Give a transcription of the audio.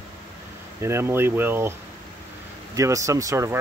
And Emily will give us some sort of